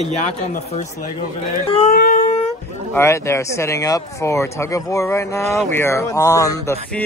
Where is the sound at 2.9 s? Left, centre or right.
Centre.